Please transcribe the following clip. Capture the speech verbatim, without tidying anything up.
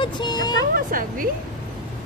Katawa sabi?